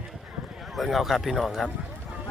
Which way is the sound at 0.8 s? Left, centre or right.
Centre.